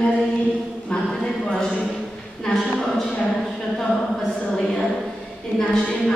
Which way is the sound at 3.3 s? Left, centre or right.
Centre.